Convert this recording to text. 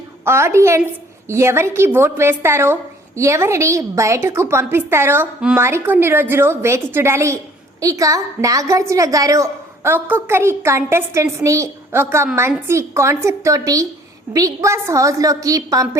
Audience ఎవరికి vote వేస్తారో, ఎవరిని బయటకు పంపిస్తారో మరికొన్ని రోజులు వేచి చూడాలి. ఇక నాగార్జున గారు ఒక్కొక్కరి కంటెస్టెంట్స్ ని ఒక మంచి కాన్సెప్ట్ తోటి big boss house లోకి పంపే.